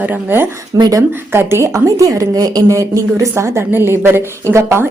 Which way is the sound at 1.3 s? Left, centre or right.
Right.